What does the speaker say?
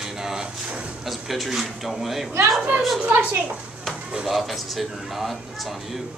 As a pitcher, you don't want any runs scored, so whether the offense is hitting or not, it's on you.